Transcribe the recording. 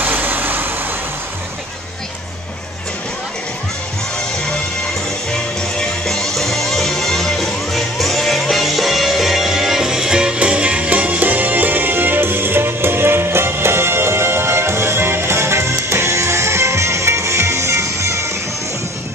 (no speech)